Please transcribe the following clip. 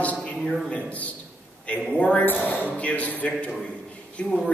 Is in your midst, a warrior who gives victory. He will